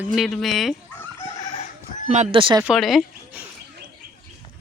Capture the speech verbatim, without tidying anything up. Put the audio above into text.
ভাগ্নির মেয়ে মাদ্রাসায় পড়ে।